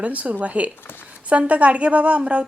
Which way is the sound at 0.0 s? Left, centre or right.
Right.